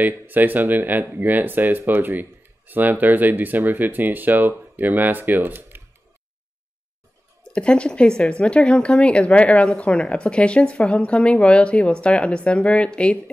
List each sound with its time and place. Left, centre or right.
0.0 s speech: right
7.5 s speech: centre